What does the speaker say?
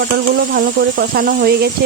পটলগুলো ভালো করে কষানো হয়ে গেছে।